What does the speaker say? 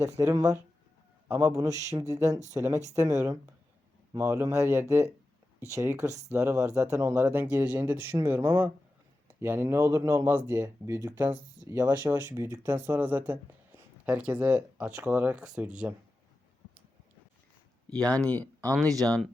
Hedeflerim var. Ama bunu şimdiden söylemek istemiyorum. Malum her yerde içerik hırsızları var. Zaten onlara denk geleceğini de düşünmüyorum ama yani ne olur ne olmaz diye yavaş yavaş büyüdükten sonra zaten herkese açık olarak söyleyeceğim. Yani anlayacağın.